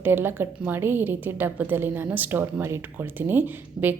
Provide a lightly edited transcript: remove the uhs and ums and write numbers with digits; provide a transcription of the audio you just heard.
ಎಲ್ಲ ಕಟ್ ಮಾಡಿ ಈ ರೀತಿ ಡಬ್ಬದಲ್ಲಿ ನಾನು ಸ್ಟೋರ್ ಮಾಡಿ ಇಟ್ಕೊಳ್ತೀನಿ. ಬೇಕು.